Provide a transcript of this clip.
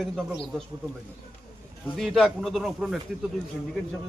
কিন্তু আমরা বরদাস্ত করতাম না। যদি এটা কোনো ধরনের উপর নেতৃত্ব যদি সিন্ডিকেট হিসাবে।